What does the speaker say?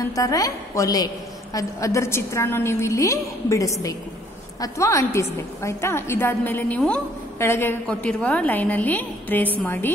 ಅಂತಾರೆ? ಒಲೆ. ಅದರ ಚಿತ್ರನ ನೀವು ಇಲ್ಲಿ ಬಿಡಿಸ್ಬೇಕು ಅಥವಾ ಅಂಟಿಸ್ಬೇಕು, ಆಯ್ತಾ? ಇದಾದ್ಮೇಲೆ ನೀವು ಕೆಳಗೆ ಕೊಟ್ಟಿರುವ ಲೈನಲ್ಲಿ ಟ್ರೇಸ್ ಮಾಡಿ.